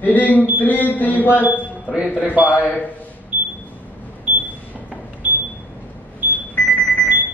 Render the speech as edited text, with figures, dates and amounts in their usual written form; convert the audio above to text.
Heading 335. 335.